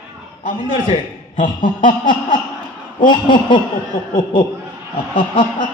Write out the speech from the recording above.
ಆ ಮುಂದುವರ್ಸಿ. ಓಹೋ.